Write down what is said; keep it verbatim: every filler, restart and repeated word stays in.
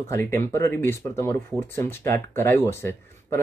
ખાલી temporary base પર તમારું fourth same start કરાયું હશે.